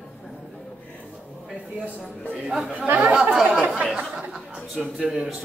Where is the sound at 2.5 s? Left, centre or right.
Centre.